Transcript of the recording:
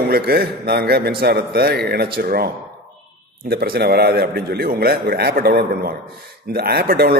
உங்களுக்கு நாங்கள் மின்சாரத்தை இணைச்சிடுறோம், இந்த பிரச்சனை வராது அப்படின்னு சொல்லி உங்களை ஒரு ஆப்பை டவுன்லோட் பண்ணுவாங்க. இந்த ஆப்பை டவுன்லோட்.